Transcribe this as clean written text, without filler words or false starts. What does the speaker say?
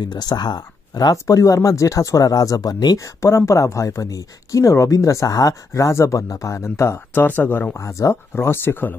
रविन्द्र शाह। राजपरिवारमा जेठा छोरा राजा बन्ने परम्परा भए पनि किन रविन्द्र शाह राजा बन्न पाएनन् त? चर्चा गरौं आज रहस्य खोलौं।